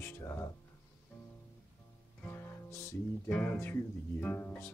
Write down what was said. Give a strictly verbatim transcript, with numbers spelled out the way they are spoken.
Top. See down through the years.